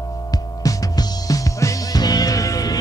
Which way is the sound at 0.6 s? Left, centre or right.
Left.